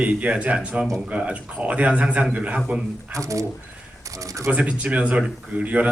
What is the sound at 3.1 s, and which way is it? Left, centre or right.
Speech, right.